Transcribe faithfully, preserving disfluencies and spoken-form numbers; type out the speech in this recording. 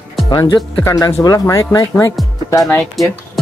Lanjut ke kandang sebelah, naik, naik, naik. Kita naik ya.